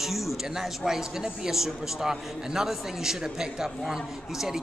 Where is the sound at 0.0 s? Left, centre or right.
Centre.